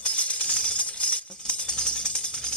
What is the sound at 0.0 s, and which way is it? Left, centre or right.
Tambourine, left.